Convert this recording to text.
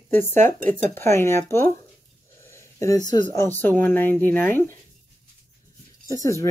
This up, it's a pineapple. And this was also $1.99. This is